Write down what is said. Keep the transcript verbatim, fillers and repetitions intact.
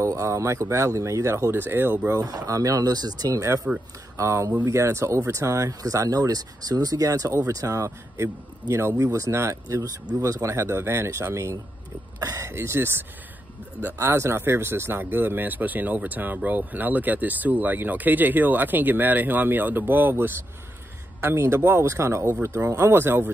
Uh, Michael Badgley, man, you gotta hold this L, bro. I mean, I don't know this is team effort. Um, when we got into overtime, because I noticed as soon as we got into overtime, it, you know, we was not, it was, we wasn't gonna have the advantage. I mean, it's just the odds in our favors is not good, man, especially in overtime, bro. And I look at this too, like, you know, K J Hill, I can't get mad at him. I mean, the ball was, I mean, the ball was kind of overthrown. I wasn't over.